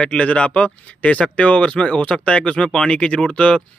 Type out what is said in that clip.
Fertiliser आप दे सकते हो। अगर उसमें हो सकता है कि उसमें पानी की ज़रूरत।